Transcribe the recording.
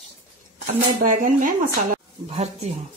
अब मैं बैगन में मसाला भरती हूँ।